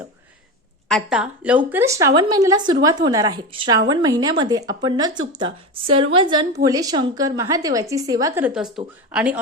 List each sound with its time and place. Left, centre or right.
0.9 s a woman's voice: centre